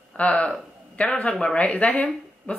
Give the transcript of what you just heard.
That's what I'm talking about, right? Is that him?